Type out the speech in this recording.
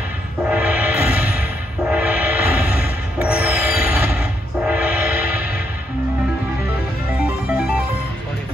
(no speech)